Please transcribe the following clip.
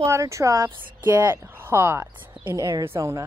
Water troughs get hot in Arizona.